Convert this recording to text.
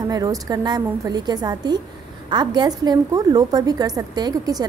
हमें रोस्ट करना है मूंगफली के साथ ही। आप गैस फ्लेम को लो पर भी कर सकते हैं, क्योंकि